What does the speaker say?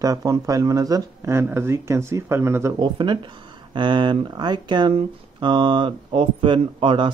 Tap on file manager, and as you can see, file manager open it, and I can open Audacity.